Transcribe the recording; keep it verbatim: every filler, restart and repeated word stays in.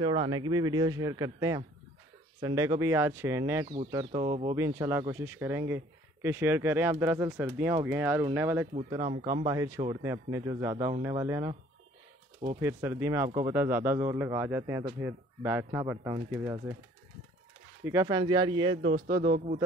उड़ाने की भी वीडियो शेयर करते हैं। संडे को भी यार छेड़ने हैं कबूतर, तो वो भी इंशाल्लाह कोशिश करेंगे कि शेयर करें। अब दरअसल सर्दियाँ हो गई हैं यार, उड़ने वाले कबूतर हम कम बाहर छोड़ते हैं अपने, जो ज़्यादा उड़ने वाले हैं ना वो फिर सर्दी में आपको पता ज़्यादा ज़ोर लगा जाते हैं, तो फिर बैठना पड़ता है उनकी वजह से। ठीक है फ्रेंड्स यार, ये दोस्तों दो कबूतर।